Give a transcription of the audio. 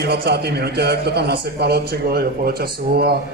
20. minutě, tak to tam nasypalo 3 góly do poločasu a.